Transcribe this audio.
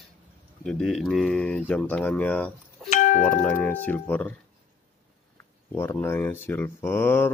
Jadi ini jam tangannya warnanya silver. Warnanya silver.